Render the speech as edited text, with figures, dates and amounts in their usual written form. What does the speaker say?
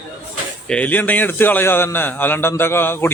എലി ഉണ്ടെങ്കിൽ എടുത്ത് കളയുക തന്നെ, അല്ലാണ്ട് എന്താ.